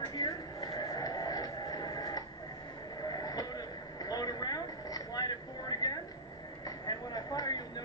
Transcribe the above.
Here. Load around, slide it forward again, and when I fire, you'll notice.